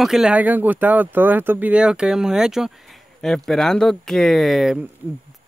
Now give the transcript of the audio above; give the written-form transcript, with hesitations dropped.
Que les hayan gustado todos estos videos que hemos hecho, esperando que